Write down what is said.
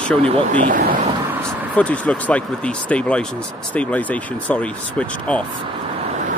Showing you what the footage looks like with the stabilization switched off.